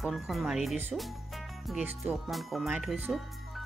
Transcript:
ঢাকনখন মাৰি দিছোঁ, গেছটো অকণমান কমাই থৈছোঁ।